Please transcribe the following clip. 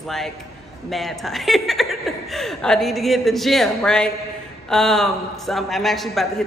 Like mad tired. I need to get the gym, right? So I'm actually about to hit